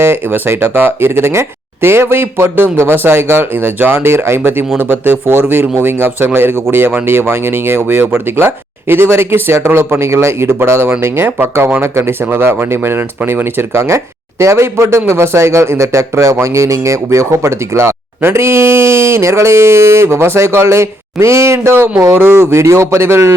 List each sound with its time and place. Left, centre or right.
0.0 s speech: right